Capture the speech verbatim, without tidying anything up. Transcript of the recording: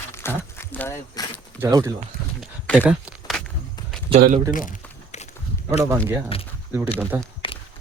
ಹಾಂ, ಜ್ವರ ಹುಟ್ಟಿಲ್ವಾ? ಯಾಕ ಜ್ವರ ಎಲ್ಲ ಬಿಟ್ಟಿಲ್ವಾ? ನೋಡಪ್ಪ, ಹಂಗೆ ಇಲ್ಲಿ ಬಿಟ್ಟಿದ್ದು ಅಂತ.